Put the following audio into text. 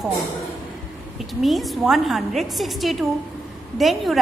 Form. It means 162. Then you